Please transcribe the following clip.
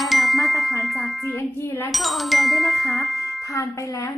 ได้รับมาตรฐานจาก GMP และก็อย.ด้วยนะคะ ทานไปแล้ว